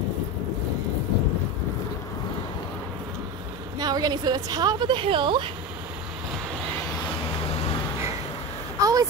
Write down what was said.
Now we're getting to the top of the hill. Always